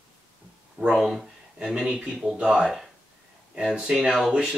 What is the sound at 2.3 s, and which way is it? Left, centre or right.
Speech, right.